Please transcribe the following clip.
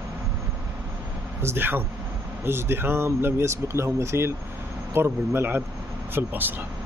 ازدحام لم يسبق له مثيل قرب الملعب في البصرة.